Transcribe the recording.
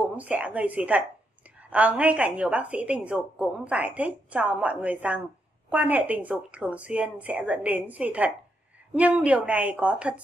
Cũng sẽ gây suy thận. Ngay cả nhiều bác sĩ tình dục cũng giải thích cho mọi người rằng quan hệ tình dục thường xuyên sẽ dẫn đến suy thận. Nhưng điều này có thật